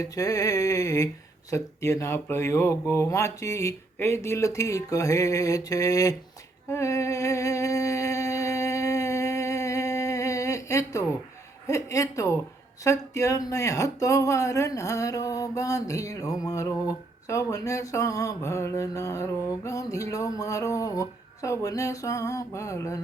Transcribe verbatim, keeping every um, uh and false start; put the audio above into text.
છે. સત્યના પ્રયોગો વાંચી એ દિલથી કહે છે. એ તો એ તો સત્યને હતો વારનારો ગાંધીડો મારો, સૌને સાંભળનારો ગાંધીડો મારો, સૌને સાંભળનારો.